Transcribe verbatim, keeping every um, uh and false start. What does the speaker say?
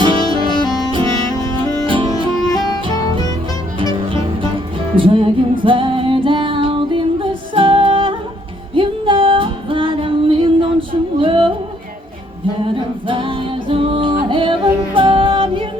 Dragonfly down in the sun, you know what I mean, don't you know? Butterflies all having fun, you.